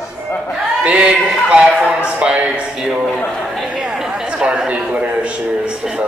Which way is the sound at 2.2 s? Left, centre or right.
Centre.